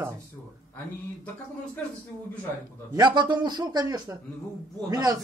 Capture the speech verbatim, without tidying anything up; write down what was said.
И все. Они... Да как он вам скажет, если вы убежали куда-то? Я потом ушел, конечно. Ну, вы вот, Меня.